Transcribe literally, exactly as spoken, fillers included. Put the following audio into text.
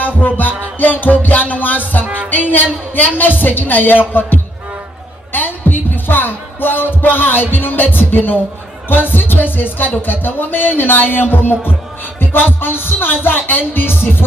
Ahoroba yɛnka obiara ne ho asɛm. Nyɛn yɛn message na yɛrekɔtɔn. N P P fo a wɔwɔ ha a ebinom bɛte bi no, constituency Essikado Ketan, wɔn yɛn nyinaa yɛn bɔ mu koro because ɔnso na adze a N D C fo.